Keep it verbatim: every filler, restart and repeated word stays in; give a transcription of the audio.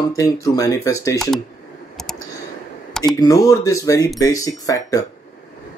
Something through manifestation ignore this very basic factor.